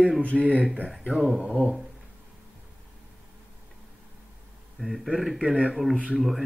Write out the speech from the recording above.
Sielu sietää, joo. Ei perkele ollut silloin.